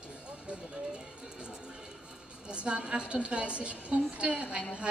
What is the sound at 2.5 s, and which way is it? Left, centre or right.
A woman's voice, right.